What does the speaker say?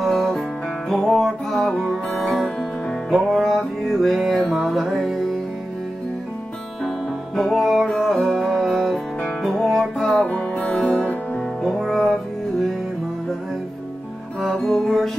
More power, more of you in my life. More love, more power, more of you in my life. I will worship.